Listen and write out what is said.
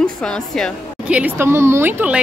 Infância. Que eles tomam muito leite.